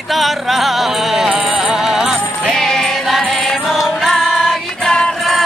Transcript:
Guitarra. Le daremos una guitarra.